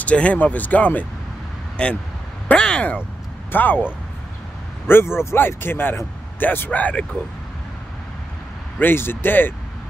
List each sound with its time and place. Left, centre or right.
0.0 s speech: left
4.8 s speech: left
6.7 s speech: left
8.7 s speech: left